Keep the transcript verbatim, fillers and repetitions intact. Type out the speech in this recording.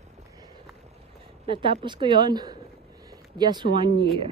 Natapos ko yon just one year.